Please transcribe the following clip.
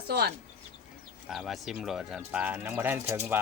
ซ่อน ปลามาซิมโหลดสันปลายังบ่ทันถึงว่า